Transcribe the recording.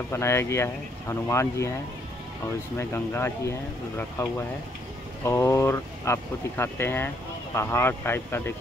बनाया गया है, हनुमान जी हैं और इसमें गंगा जी हैं रखा हुआ है। और आपको दिखाते हैं पहाड़ टाइप का। देखिए।